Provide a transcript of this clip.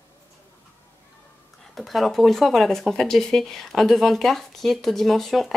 À peu près. Alors pour une fois, voilà, parce qu'en fait j'ai fait un devant de carte qui est aux dimensions